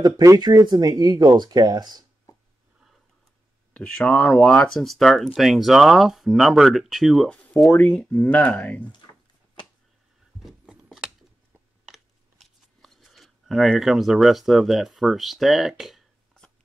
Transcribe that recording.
The Patriots and the Eagles, Cass. Deshaun Watson starting things off, numbered 249. All right, here comes the rest of that first stack.